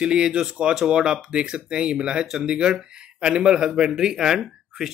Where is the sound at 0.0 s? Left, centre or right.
Right.